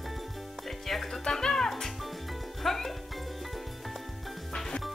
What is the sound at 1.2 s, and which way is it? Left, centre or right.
Speech, centre.